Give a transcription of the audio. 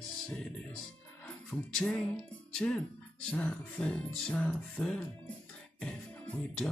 Cities from changing something, something. If we don't.